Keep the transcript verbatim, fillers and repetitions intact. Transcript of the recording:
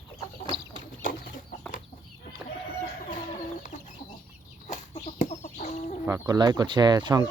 ฝากกดไลค์กดแชร์ช่อง